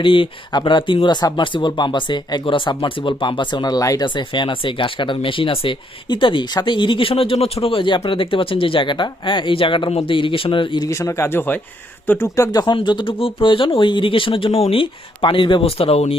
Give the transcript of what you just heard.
আপনারা 3 গোড়া submersible pump আছে, 1 গোড়া সাবমার্সিবল পাম্প আছে, ওনার লাইট আছে, ফ্যান আছে, ঘাস কাটার মেশিন আছে ইত্যাদি। সাথে ইরিগেশনের জন্য ছোট যে আপনারা দেখতে পাচ্ছেন যে জায়গাটা, হ্যাঁ, এই জায়গাটার মধ্যে ইরিগেশনের কাজও হয়। তো টুকটাক যখন যতটুকু প্রয়োজন ওই ইরিগেশনের জন্য উনি পানির ব্যবস্থাটাও উনি।